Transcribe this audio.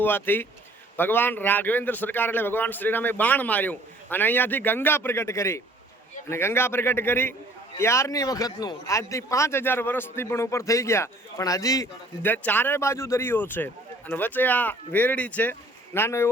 હોવાથી ભગવાન રાઘવેન્દ્ર સરકાર એટલે ભગવાન શ્રીરામે બાણ માર્યું અને અહીંયાથી ગંગા પ્રગટ કરી. અને ગંગા પ્રગટ કરી ત્યારની વખતનું આજથી 5000 વર્ષથી પણ ઉપર થઈ ગયા, પણ હજી ચારે બાજુ દરિયો છે અને વચ્ચે આ વેરડી છે, નાનો એવો.